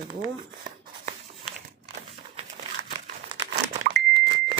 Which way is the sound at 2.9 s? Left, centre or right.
Centre.